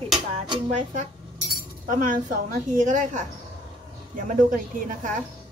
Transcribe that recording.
ปิดฝาทิ้งไว้สัก ประมาณ2 นาทีก็ได้ค่ะ เดี๋ยวมาดูกันอีกทีนะคะ